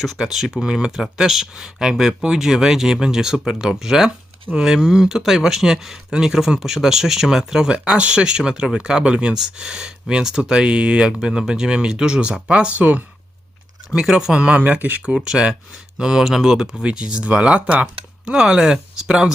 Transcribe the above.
3,5 mm też jakby pójdzie, wejdzie i będzie super dobrze. Tutaj właśnie ten mikrofon posiada 6-metrowy, aż 6-metrowy kabel, więc tutaj jakby no będziemy mieć dużo zapasu. Mikrofon mam jakieś, kurcze, no można byłoby powiedzieć z 2 lata, no ale sprawdza.